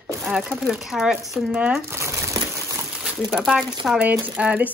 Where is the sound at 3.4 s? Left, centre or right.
Centre.